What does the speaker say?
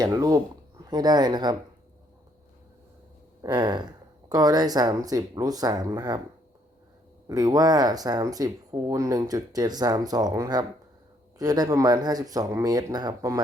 ยนรูปให้ได้นะครับ ก็ได้ 30 root 3นะครับ หรือว่า 30 คูณ 1.732 ครับ ก็จะได้ประมาณ 52 เมตรนะครับประมาณ